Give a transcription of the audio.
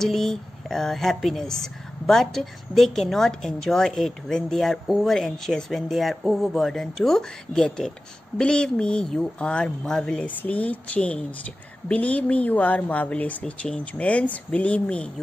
Happiness, but they cannot enjoy it when they are over anxious, when they are overburdened to get it. Believe me, you are marvelously changed. Believe me, you are marvelously changed means believe me, you